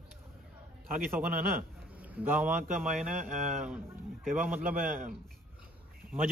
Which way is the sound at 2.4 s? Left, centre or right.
Right.